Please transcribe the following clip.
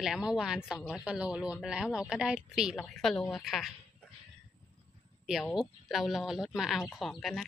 แล้วเมื่อวาน 200 ฟโลรวมไปแล้วเราก็ได้ 400 ฟโลค่ะ เดี๋ยวเรารอรถมาเอาของกันนะ